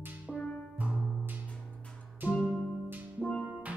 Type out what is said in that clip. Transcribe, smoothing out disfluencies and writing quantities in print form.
(no speech)